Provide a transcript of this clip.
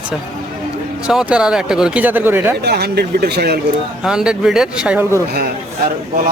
আচ্ছা, চমৎকার। আর একটা গরু, কি জাতের গরু এটা? এটা 100 বিটের সায়াল গরু। 100 ব্রিডের সাইহল গরু। হ্যাঁ, আর গলা।